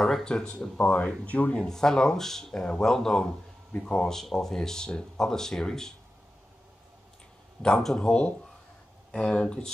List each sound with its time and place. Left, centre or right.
0.0 s speech: centre
1.6 s speech: centre
7.6 s speech: centre